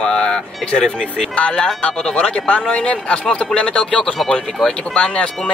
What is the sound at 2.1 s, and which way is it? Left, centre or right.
Speech, left.